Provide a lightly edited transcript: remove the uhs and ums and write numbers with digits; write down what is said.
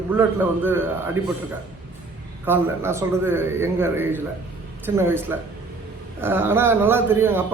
புல்லட்டில் வந்து அடிபட்டிருக்கேன் காலில். நான் சொல்கிறது எங்கள் ஏஜில், சின்ன வயசில். ஆனால் நல்லா தெரியும், எங்கள் அப்பா.